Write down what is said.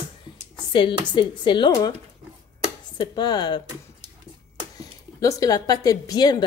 C'est long, hein. C'est pas... Lorsque la pâte est bien